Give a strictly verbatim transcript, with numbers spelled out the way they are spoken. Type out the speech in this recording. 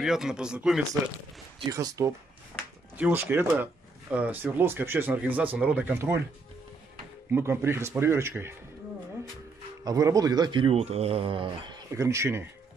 Приятно познакомиться. Тихо, стоп. Девушки, это э, Свердловская общественная организация «Народный контроль». Мы к вам приехали с проверочкой. А вы работаете, да, в период э, ограничений?